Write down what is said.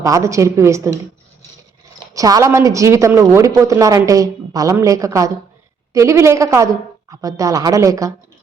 బాధ చెరిపివేస్తుంది. చాలామంది జీవితంలో ఓడిపోతున్నారంటే బలం లేక కాదు, తెలివి లేక కాదు, అబద్ధాలు ఆడలేక.